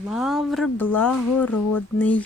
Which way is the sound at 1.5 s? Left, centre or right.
Left.